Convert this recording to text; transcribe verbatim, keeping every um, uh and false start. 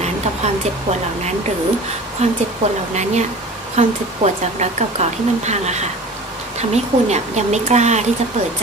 นั้นกับความเจ็บปวดเหล่านั้น หรือความเจ็บปวดเหล่านั้นเนี่ยความเจ็บปวดจากรักเก่าๆที่มันพังอะค่ะ ทำให้คุณเนี่ยยังไม่กล้าที่จะเปิดใจ